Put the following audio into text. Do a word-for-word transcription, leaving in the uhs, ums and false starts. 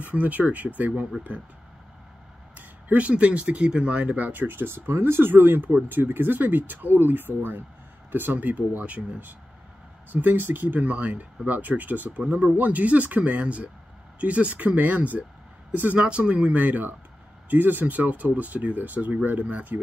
From the church if they won't repent. Here's some things to keep in mind about church discipline. And this is really important too, because this may be totally foreign to some people watching this. Some things to keep in mind about church discipline. Number one, Jesus commands it. Jesus commands it. This is not something we made up. Jesus himself told us to do this, as we read in Matthew.